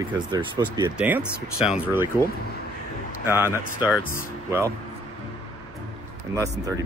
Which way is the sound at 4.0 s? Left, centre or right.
Left.